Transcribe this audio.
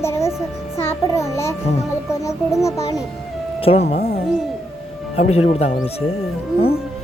தடவை சாப்பிட்றோம்ல, அவங்களுக்கு கொஞ்சம் கொடுங்கப்பான்னு. சொல்லணுமா? அப்படி சொல்லி கொடுத்தாங்களா மிஸ்ஸு? ம்.